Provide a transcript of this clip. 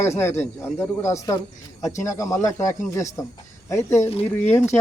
Range అందరూ కూడా వస్తారు. వచ్చినాక మళ్ళీ ట్రాకింగ్ చేస్తాం. అయితే మీరు ఏం చేయాలి?